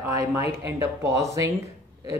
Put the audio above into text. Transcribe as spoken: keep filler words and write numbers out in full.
I might end up pausing.